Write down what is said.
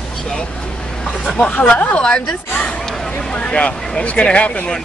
So? Well, hello. I'm just. Yeah, that's going to happen when.